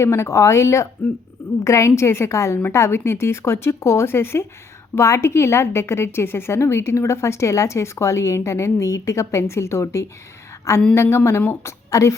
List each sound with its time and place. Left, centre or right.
0.0 s a woman's voice: left
11.9 s a woman's voice: left